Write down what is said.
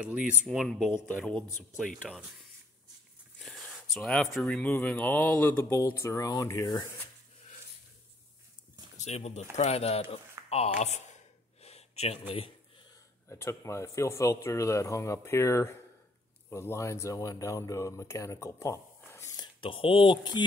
At least one bolt that holds the plate on. So after removing all of the bolts around here, I was able to pry that off gently. I took my fuel filter that hung up here with lines that went down to a mechanical pump. The whole key